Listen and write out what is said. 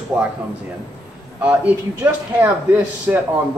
Supply comes in. If you just have this set on